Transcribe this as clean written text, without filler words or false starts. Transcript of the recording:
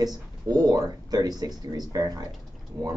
Or 36 degrees Fahrenheit. Warm.